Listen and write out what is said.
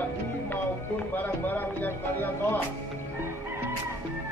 Maupun barang-barang yang kalian bawa.